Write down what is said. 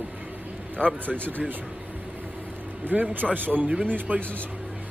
I haven't tasted these. You can even try something new in these places.